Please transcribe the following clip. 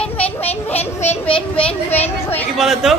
কি বলো তো?